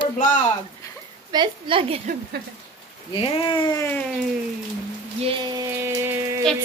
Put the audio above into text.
Vlog. Best vlog ever. Yay! Yay! It's